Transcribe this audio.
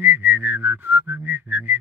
(no speech)